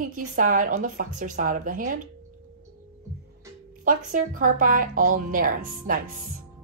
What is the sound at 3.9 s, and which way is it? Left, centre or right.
A woman's voice, right.